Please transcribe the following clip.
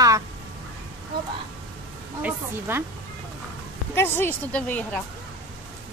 Опа. Спасибо. Покажи, что ты выиграл.